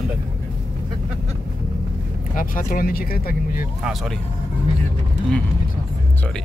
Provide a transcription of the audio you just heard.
आप हाथ थोड़ा नीचे करें ताकि मुझे हाँ सॉरी। सॉरी।